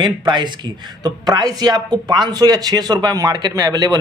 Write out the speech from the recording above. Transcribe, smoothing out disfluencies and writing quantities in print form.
Main price की, तो price ये आपको 500 या 600 रुपये मार्केट में अवेलेबल।